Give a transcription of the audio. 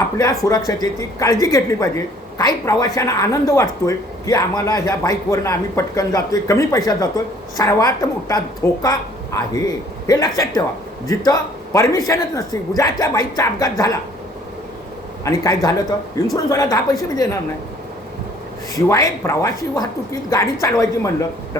आपल्या सुरक्षतेची काळजी घेतली पाहिजे. काही प्रवाशांना आनंद वाटतोय की आम्हाला ह्या बाईकवरनं आम्ही पटकन जातोय, कमी पैशात जातोय. सर्वात मोठा धोका आहे हे लक्षात ठेवा. जिथं परमिशनच नसते, उद्या त्या बाईकचा अपघात झाला आणि काय झालं तर इन्शुरन्सवाला 10 पैसे बी देणार नाही. शिवाय प्रवासी वाहतुकीत गाडी चालवायची म्हणलं.